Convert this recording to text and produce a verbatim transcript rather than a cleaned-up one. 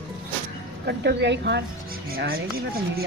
कंटो भी आई खान। यार ये मैं तो।